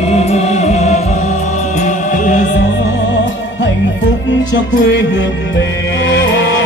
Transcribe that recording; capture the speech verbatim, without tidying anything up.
Tìm tự do hạnh phúc cho quê hương mình.